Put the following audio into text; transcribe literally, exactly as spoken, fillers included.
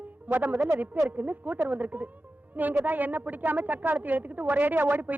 முத முதல்ல ரிப்பேருக்குன்னு ஸ்கூட்டர் வந்திருக்குது. நீங்க தான் என்ன பிடிக்காம சக்காலத்தை எடுத்துக்கிட்டு ஒரேடியா ஓடி போய்.